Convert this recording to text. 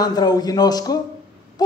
Άνδρα γινώσκω.